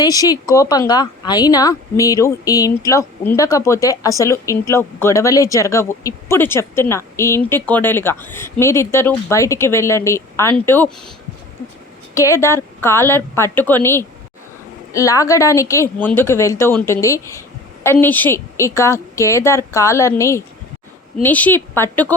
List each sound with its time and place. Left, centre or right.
0.0 s speech: centre
12.1 s speech: centre